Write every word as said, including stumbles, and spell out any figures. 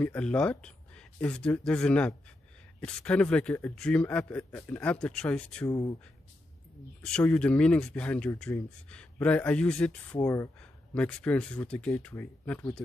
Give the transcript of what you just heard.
Me a lot is there, there's an app. It's kind of like a, a dream app, a, an app that tries to show you the meanings behind your dreams. But I, I use it for my experiences with the gateway, not with the